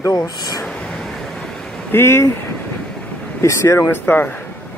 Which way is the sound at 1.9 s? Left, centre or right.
Left.